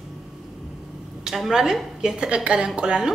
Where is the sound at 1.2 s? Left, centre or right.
Centre.